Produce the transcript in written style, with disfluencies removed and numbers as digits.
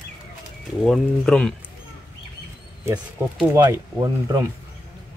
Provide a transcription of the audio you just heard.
ஒன்றும். எஸ், கொக்குவாய் ஒன்றும்.